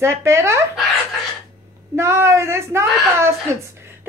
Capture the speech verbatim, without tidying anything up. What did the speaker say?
Is that better? No, there's no bastards.